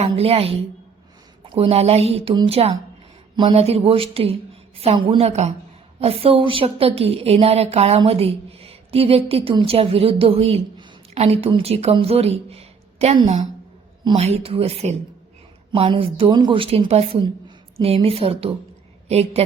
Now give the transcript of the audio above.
चांगले आहे. कोणालाही तुमच्या मनातील गोष्टी सांगू नका. असं होऊ शकतं की येणाऱ्या काळामध्ये ती व्यक्ती तुमच्या विरुद्ध होईल आणि तुमची कमजोरी त्यांना माहीत असेल. माणूस दोन गोष्टींपासून नेहमीच हरतो. एक.